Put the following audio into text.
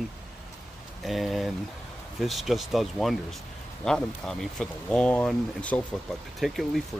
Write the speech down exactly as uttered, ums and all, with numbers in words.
And this just does wonders. Not, I mean, for the lawn and so forth, but particularly for